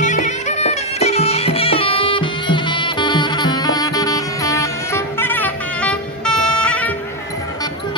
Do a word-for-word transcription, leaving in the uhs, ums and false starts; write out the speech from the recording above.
(no speech)